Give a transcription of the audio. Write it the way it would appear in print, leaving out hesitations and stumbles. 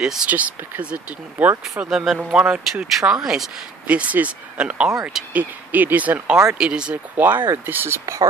This just because it didn't work for them in one or two tries. This is an art. It is an art. It is acquired. This is part.